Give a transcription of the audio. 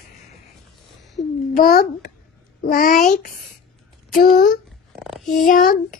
Bob likes to jog.